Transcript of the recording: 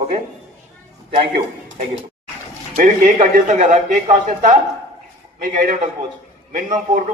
Okay, thank you, thank you. మీరు cake cut చేస్తారు కదా, కేక్ కాస్ట్ ఎంత మీకు ఐడియా ఉండకపోవచ్చు. Minimum 4 to